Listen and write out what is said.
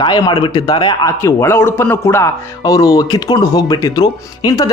ಗಾಯ ಮಾಡಿಬಿಟ್ಟಿದ್ದಾರೆ. ಆಕೆ ಒಳ ಉಡುಪನ್ನು ಕೂಡ ಅವರು ಕಿತ್ಕೊಂಡು ಹೋಗ್ಬಿಟ್ಟಿದ್ರು. ಇಂಥದ್ದೆಲ್ಲ.